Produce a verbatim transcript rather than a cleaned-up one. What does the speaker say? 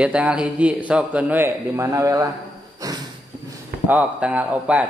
Tanggal hiji sok keun we di mana we lah. Oh, tanggal opat.